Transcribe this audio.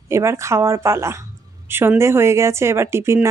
এবার খাওয়ার পালা। সন্ধে হয়ে গেছে, এবার টিফিন না।